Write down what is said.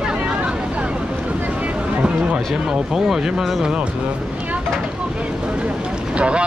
澎湖海鲜饭，哦，澎湖海鲜饭那个很好吃啊。